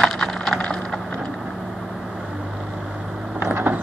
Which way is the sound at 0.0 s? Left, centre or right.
Centre.